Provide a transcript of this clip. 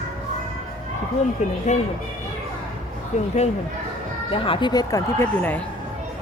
พี่พุ่มขึ้นทางเทิงพุ่น อยู่ทางเทิงพุ่น เดี๋ยวหาพี่เพชรก่อนพี่เพชรอยู่ไหน